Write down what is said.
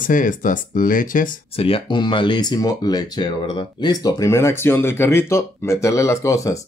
Estas leches. Sería un malísimo lechero, ¿verdad? Listo, primera acción del carrito, meterle las cosas.